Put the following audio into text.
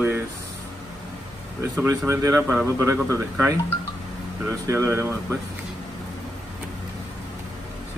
Pues esto precisamente era para no perder contra el Sky, pero eso ya lo veremos después.